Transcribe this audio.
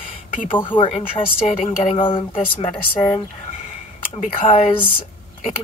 People who are interested in getting on this medicine, because it can